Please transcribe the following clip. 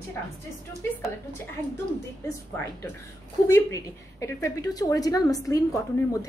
Unstitched two piece, কালারটা হচ্ছে একদম ডিপেস্ট হোয়াইট, খুবই প্রিটি। এটার ফেব্রিক হচ্ছে অরিজিনাল মাসলিন কটনের মধ্যে।